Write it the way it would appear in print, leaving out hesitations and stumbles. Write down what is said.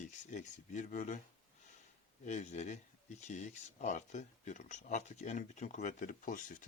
X eksi 1 bölü e üzeri 2x artı 1 olur. Artık n'in bütün kuvvetleri pozitiftir.